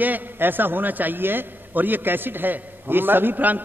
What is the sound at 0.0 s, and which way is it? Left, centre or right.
A man's voice, right.